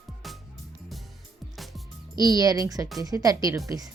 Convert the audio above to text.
ఈ ear rings వచ్చేసి 30 rupees.